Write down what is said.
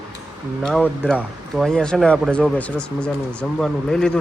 નાવદ્રા. તો અહીંયા છે ને આપણે જો ભાઈ સરસ મજાનું જમવાનું લઈ લીધું.